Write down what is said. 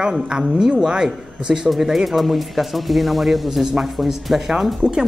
A MIUI, vocês estão vendo aí aquela modificação que vem na maioria dos smartphones da Xiaomi, o que é